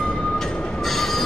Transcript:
(no speech)